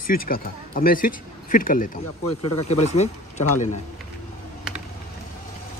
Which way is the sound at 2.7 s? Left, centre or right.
Left.